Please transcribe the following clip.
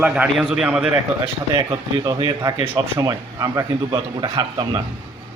Guardian যদি আমাদের সাথে একত্রিত হয়ে থাকে সব সময়, আমরা কিন্তু গত ভোটে হারতাম না।